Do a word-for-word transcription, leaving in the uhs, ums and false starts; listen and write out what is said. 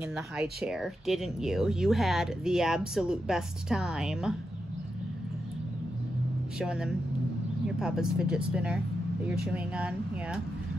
In the high chair, didn't you? You had the absolute best time. Showing them your papa's fidget spinner that you're chewing on, yeah.